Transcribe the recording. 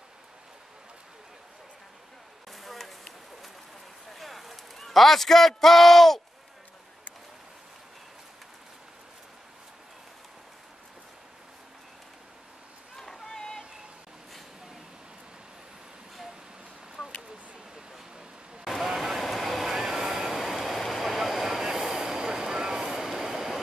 That's good, Paul!